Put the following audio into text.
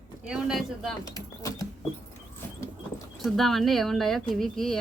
ఏముండాయో చూద్దామండి. ఏముండాయో కివికి.